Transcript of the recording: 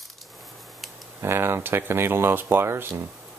And take a needle nose pliers and